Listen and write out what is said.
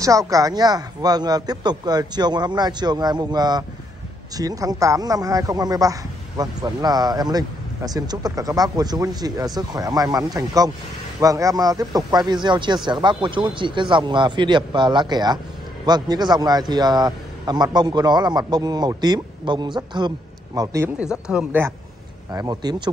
Chào cả nhà. Vâng, tiếp tục chiều ngày hôm nay, chiều ngày mùng 9 tháng 8 năm 2023. Vâng, vẫn là em Linh. Xin chúc tất cả các bác, cô chú, anh chị sức khỏe, may mắn, thành công. Vâng, em tiếp tục quay video chia sẻ các bác, cô chú, anh chị cái dòng phi điệp lá kẻ. Vâng, những cái dòng này thì mặt bông của nó là mặt bông màu tím, bông rất thơm, màu tím thì rất thơm đẹp. Đấy, màu tím trung.